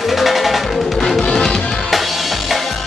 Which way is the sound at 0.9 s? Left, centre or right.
Centre.